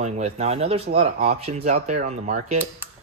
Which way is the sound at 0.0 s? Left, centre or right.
Right.